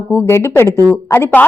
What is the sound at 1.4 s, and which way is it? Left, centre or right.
Speech, centre.